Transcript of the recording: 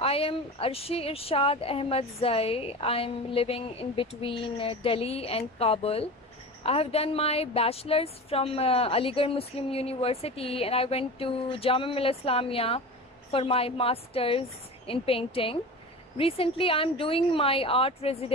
I am Arshi Irshad Ahmadzai. I'm living in between Delhi and Kabul. I have done my bachelor's from Aligarh Muslim University and I went to Jamia Millia Islamia for my master's in painting. Recently, I'm doing my art residency.